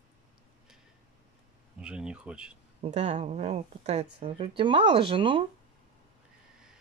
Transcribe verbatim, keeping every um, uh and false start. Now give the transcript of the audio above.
Уже не хочет. Да, уже он пытается. Вроде мало же, ну.